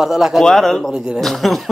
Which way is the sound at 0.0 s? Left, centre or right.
Centre.